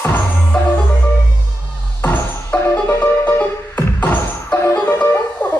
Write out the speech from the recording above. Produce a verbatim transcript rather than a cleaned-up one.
(no speech)